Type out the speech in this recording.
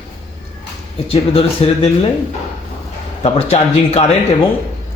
চেপে ধরে ছেড়ে দিলে তারপর চার্জিং কারেন্ট এবং